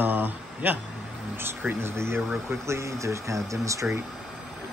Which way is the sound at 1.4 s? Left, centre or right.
Right.